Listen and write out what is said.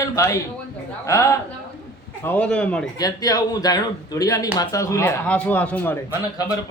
ભાઈ, હા. આવો તમે મળી. જ્યાંથી આવું હું જાણું ધોળિયાની માતા છું લ્યા. હાસુ હાસુ મળે. મને ખબર.